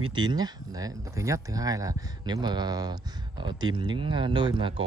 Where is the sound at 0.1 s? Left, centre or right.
Centre.